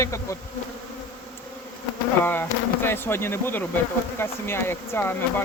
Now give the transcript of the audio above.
Наприклад, от, це я сьогодні не буду робити. От така сім'я, як ця, ми бачимо.